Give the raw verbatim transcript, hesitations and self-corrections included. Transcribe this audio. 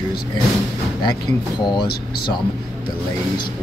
And that can cause some delays.